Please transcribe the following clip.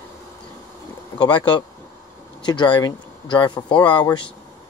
Go back up to driving, drive for 4 hours.